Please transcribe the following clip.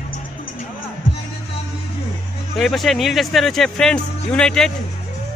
তো এই পাশে নীল জার্সিতে রয়েছে ফ্রেন্ডস ইউনাইটেড।